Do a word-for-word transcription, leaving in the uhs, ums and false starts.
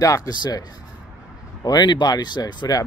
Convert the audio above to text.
Doctor say. Or anybody say, for that.